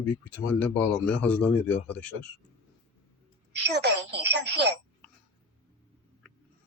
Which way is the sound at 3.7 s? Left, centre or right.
Right.